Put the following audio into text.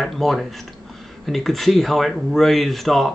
Modest, and you could see how it raised up.